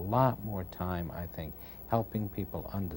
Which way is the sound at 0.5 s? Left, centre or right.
Centre.